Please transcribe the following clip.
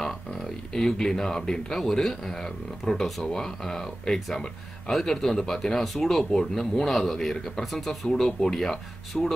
Euglena அப்படின்ற ஒரு protozoa example. அதுக்கடுத்து வந்து பார்த்தீங்கன்னா சூடோபோட்னு மூணாவது வகை இருக்குது. Presence of pseudopodia.